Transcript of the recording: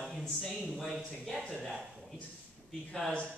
Insane way to get to that point, because